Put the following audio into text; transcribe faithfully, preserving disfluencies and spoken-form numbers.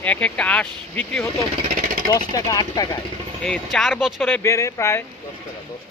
এক একটা আঁশ বিক্রি হতো দশ টাকা আট টাকায়, এই চার বছরে বেড়ে প্রায়।